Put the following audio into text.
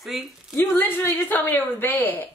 See? You literally just told me it was bad.